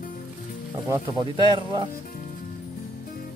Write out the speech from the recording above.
Un altro po' di terra.